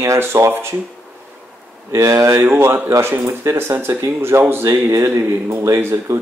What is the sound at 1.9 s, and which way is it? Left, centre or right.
Speech, right.